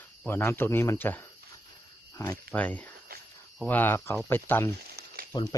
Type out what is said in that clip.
บ่อน้ำตรงนี้มันจะ หายไป เพราะว่าเขาไปตัน คนไป